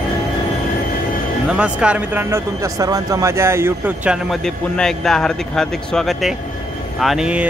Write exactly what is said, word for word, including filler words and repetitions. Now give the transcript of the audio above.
नमस्कार मित्रांनो, तुमच्या सर्वांचं माझ्या यूट्यूब चॅनलमध्ये पुन्हा एकदा हार्दिक हार्दिक स्वागत आहे. आणि.